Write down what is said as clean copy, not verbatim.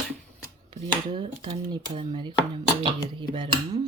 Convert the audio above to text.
இப்படி ஒரு தண்ணி பதம் மாதிரி கொஞ்சம் இறுகி இறுகி வரும்.